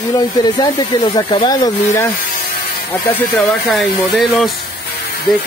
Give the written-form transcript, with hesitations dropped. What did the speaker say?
Y lo interesante que los acabados, mira, acá se trabaja en modelos de